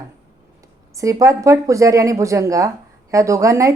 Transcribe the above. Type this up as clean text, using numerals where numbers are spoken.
श्रीपाद भट पुजारी आणि भुजंगा ह्या दोघांनाही.